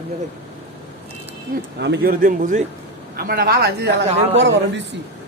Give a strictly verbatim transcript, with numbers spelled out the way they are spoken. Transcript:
আমি কি ওর দিম বুঝি? আমরা ভালো আছি, বড় বড় দিচ্ছি।